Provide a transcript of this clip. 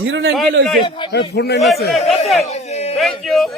09 kilo হইছে। 49 আছে। Thank you.